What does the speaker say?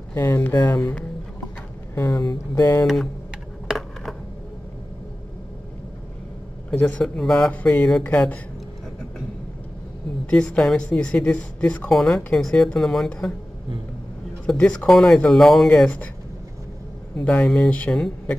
And then I just roughly look at this time. You see this corner? Can you see it on the monitor? So this corner is the longest dimension, the